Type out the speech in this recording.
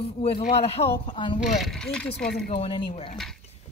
With a lot of help on wood. It just wasn't going anywhere.